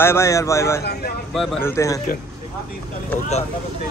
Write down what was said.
Bye bye यार, bye bye bye bye, मिलते हैं। ओके।